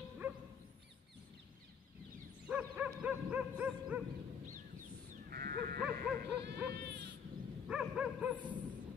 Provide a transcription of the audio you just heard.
(no speech)